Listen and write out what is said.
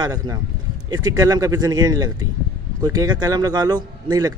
रखना, इसकी कलम कभी ज़िंदगी नहीं लगती। कोई कहेगा कलम लगा लो, नहीं लगती।